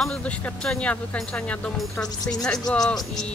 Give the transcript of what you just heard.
Mamy doświadczenia wykańczania domu tradycyjnego i